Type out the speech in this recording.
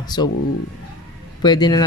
So, pwede na.